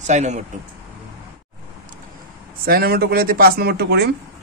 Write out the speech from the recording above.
4 নম্বৰটো। 4 নম্বৰটো কৰিলে এতিয়া 5 নম্বৰটো কৰিম।